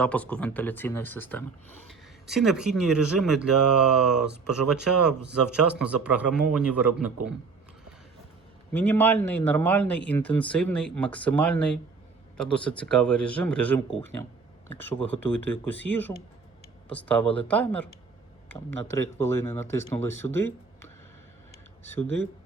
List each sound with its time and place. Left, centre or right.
0.0 s speech: centre
5.7 s speech: centre
8.7 s speech: centre
20.3 s a sound: centre
21.9 s speech: right